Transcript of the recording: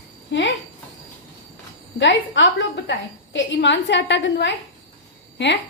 हैं गाइस, आप लोग बताएं कि ईमान से आटा गंदवाएं हैं?